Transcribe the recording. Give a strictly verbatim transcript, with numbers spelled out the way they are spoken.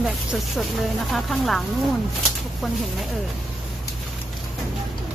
แบบสดๆเลยนะคะ ข้างหลังนู่น ทุกคนเห็นไหมเอ่ย